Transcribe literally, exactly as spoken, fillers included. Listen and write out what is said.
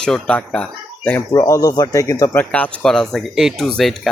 টাকা। দেখেন, পুরো অল ওভারটাই কিন্তু আপনার কাজ করা থাকে, এ টু জেড।